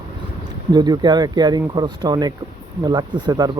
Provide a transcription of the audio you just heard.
যদিও কেয়ারিং খরচটা অনেক লাগতেছে, তারপর।